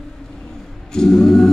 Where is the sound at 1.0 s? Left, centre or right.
Centre.